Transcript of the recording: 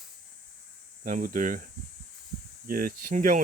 나무들 이게 신경을.